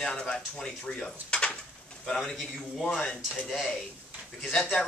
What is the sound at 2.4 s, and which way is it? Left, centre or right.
Speech, centre.